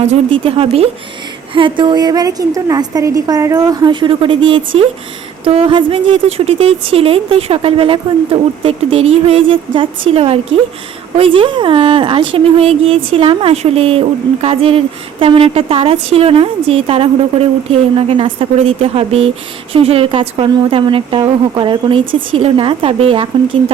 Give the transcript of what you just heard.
নজর দিতে হবে। হ্যাঁ, তো এবারে কিন্তু নাস্তা রেডি করারও শুরু করে দিয়েছি। তো হাজব্যান্ড যেহেতু ছুটিতেই ছিলেন, তাই সকালবেলা এখন তো উঠতে একটু দেরি হয়ে যাচ্ছিলো আর কি। ওই যে আলসেমি হয়ে গিয়েছিলাম আসলে, কাজের তেমন একটা তাড়া ছিল না যে তাড়াহুড়ো করে উঠে ওনাকে নাস্তা করে দিতে হবে, সংসারের কাজকর্ম তেমন একটা করার কোনো ইচ্ছে ছিল না। তবে এখন কিন্তু